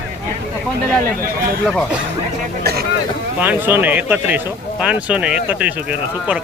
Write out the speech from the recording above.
531 હો, 531 રૂપિયાનો સુપર.